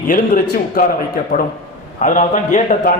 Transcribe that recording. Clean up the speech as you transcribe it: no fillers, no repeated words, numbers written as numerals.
எழுந்திருச்சு உட்கார வைக்கப்படும். அதனால தான் கேட்டை தாண்டி.